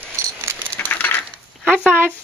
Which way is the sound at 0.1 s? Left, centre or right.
Right.